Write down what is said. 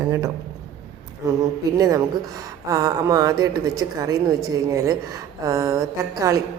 കേട്ടോ. പിന്നെ നമുക്ക് അമ്മ ആദ്യമായിട്ട് വെച്ച കറിയെന്ന് വെച്ച് കഴിഞ്ഞാൽ തക്കാളി.